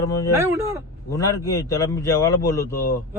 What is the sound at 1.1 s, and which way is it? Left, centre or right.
Speech, centre.